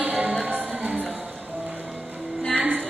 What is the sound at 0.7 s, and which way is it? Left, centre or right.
Music, right.